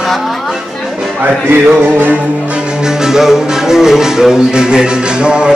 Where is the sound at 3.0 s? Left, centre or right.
Centre.